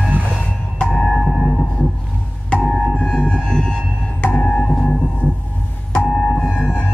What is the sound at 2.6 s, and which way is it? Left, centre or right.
Music, centre.